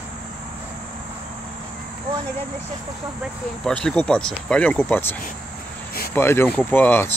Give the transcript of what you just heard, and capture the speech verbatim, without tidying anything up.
О, наверное, сейчас пошел в бассейн. Пошли купаться. Пойдем купаться. Пойдем купаться.